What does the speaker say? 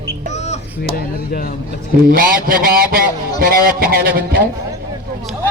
लाजवाब थोडा वेळ पाहायला मिळत आहे.